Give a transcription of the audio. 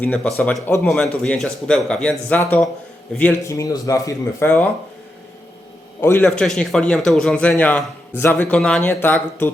Powinny pasować od momentu wyjęcia z pudełka, więc za to wielki minus dla firmy FEO. O ile wcześniej chwaliłem te urządzenia za wykonanie, tak, tu.